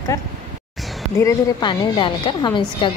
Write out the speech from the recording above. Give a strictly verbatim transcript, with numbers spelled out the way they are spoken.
कर धीरे धीरे पानी डालकर हम इसका।